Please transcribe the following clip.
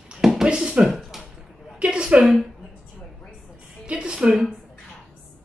Where's the spoon? Get the spoon. Get the spoon.